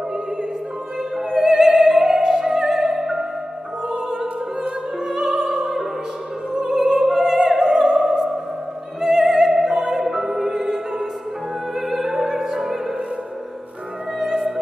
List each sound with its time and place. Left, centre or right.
1.5 s opera: centre
4.9 s music: centre
6.9 s opera: centre
14.1 s music: centre